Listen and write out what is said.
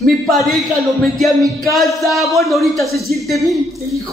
Mi pareja lo metí a mi casa. Bueno, ahorita se siente bien el hijo.